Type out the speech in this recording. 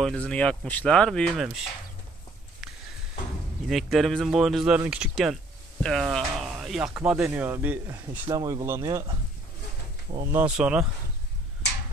Boynuzunu yakmışlar, büyümemiş. İneklerimizin boynuzlarını küçükken yakma deniyor. Bir işlem uygulanıyor. Ondan sonra.